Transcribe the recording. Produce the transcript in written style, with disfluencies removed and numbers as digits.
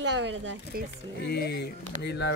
La verdad que sí. Y la